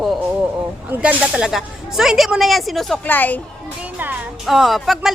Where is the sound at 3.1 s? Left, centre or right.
Left.